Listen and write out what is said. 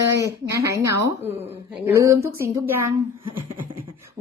ยไงหายเหงา อืมหายเหงา ลืมทุกสิ่งทุกอย่าง